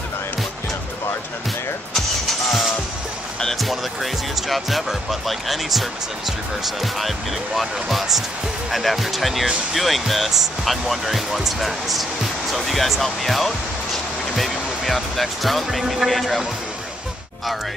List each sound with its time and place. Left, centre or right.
2.0 s music: centre
3.5 s speech: centre